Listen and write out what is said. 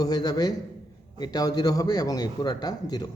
হয়ে যাবে, এটাও জিরো হবে এবং এই পুরাটা জিরো।